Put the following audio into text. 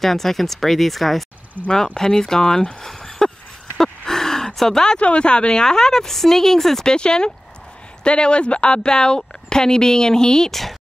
Down so I can spray these guys. Well, Penny's gone. So that's what was happening. I had a sneaking suspicion that it was about Penny being in heat.